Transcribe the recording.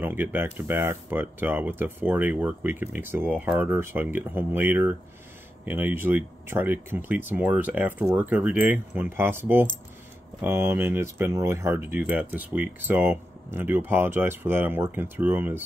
Don't get back to back, but with the 4-day work week, it makes it a little harder, so I can get home later. And I usually try to complete some orders after work every day when possible. And it's been really hard to do that this week. So I do apologize for that. I'm working through them as